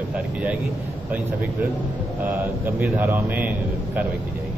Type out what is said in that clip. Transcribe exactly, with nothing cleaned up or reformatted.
गिरफ्तार की जाएगी और इन सभी के विरुद्ध गंभीर धाराओं में कार्रवाई की जाएगी।